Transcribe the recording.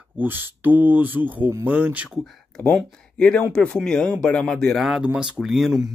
Gostoso, romântico, tá bom? Ele é um perfume âmbar amadeirado, masculino,